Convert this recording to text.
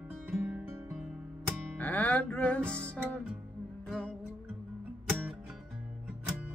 Address unknown.